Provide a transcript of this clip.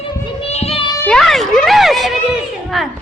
Ya Yunus. Değilsin lan.